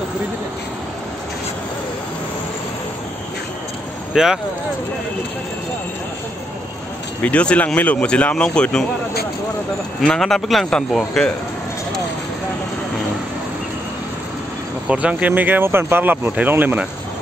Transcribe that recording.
Ya. Video si lang melo mo si lam long po nu. Nang handa pik lang tan po ke. Korjang ke me ke mo pen parlap lo theklongle mana.